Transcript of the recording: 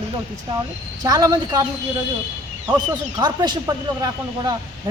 పరిధిలోకి తీసుకురావాలి. చాలామంది కార్మికులు ఈరోజు అవుట్సోర్సింగ్ కార్పొరేషన్ పరిధిలోకి రాకుండా కూడా.